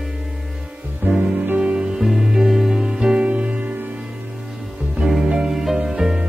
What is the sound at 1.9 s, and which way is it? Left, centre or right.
Music, centre.